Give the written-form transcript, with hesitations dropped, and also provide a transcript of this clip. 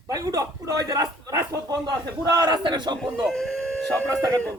ভাই উঠো উঠো, ওই যে রাজপথ বন্ধ আছে, পুরা রাস্তাঘাট সব বন্ধ, সব রাস্তাঘাট বন্ধ।